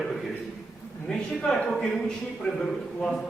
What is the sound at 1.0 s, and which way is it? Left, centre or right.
A man's voice, centre.